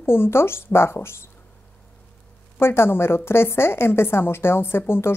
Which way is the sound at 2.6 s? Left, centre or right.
Left.